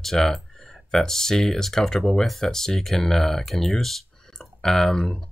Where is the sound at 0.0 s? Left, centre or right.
Centre.